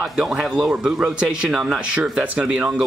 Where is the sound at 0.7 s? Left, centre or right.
Centre.